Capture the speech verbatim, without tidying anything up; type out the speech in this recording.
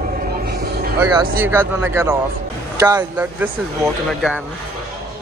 Okay, I'll see you guys when I get off. Guys, look, this is walking again.